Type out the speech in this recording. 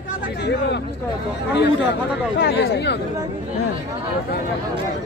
अंगूठा।